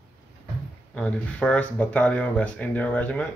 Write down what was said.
The 1st Battalion West Indian Regiment.